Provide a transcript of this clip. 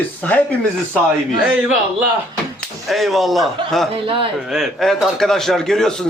Hepimizin sahibi. Eyvallah. Eyvallah. Ha. Helal. Evet. Evet arkadaşlar, görüyorsunuz.